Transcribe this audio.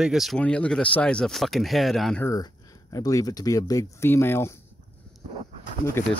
Biggest one yet. Look at the size of fucking head on her. I believe it to be a big female. Look at this.